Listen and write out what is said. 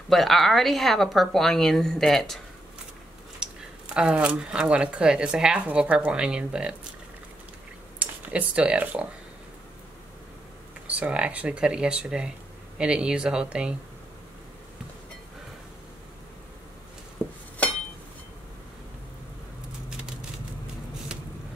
But I already have a purple onion that I'm going to cut. It's a half of a purple onion, but it's still edible. So I actually cut it yesterday and didn't use the whole thing.